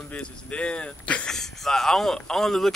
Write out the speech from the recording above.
Bitches. Then, like, I only look.